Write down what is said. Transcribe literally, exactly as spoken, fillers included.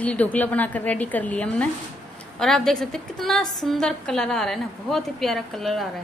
ढोकला बनाकर रेडी कर लिया हमने और आप देख सकते हैं कितना सुंदर कलर आ रहा है ना, बहुत ही प्यारा कलर आ रहा है।